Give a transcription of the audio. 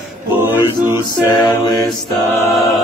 Pois o céu está.